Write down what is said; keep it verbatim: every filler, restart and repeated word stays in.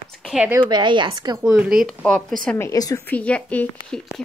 Så kan det jo være, at jeg skal rydde lidt op, hvis Amalie Sofia ikke helt kan.